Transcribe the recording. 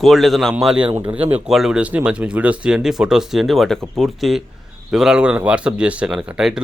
కోళ్ళు ఏదైనా అమ్మాలి అనుకుంటే కనుక మీ కోళ్ళ వీడియోస్ని మంచి మంచి వీడియోస్ తీయండి, ఫొటోస్ తీయండి. వాటి యొక్క పూర్తి వివరాలు కూడా నాకు వాట్సాప్ చేస్తే కనుక టైటిల్.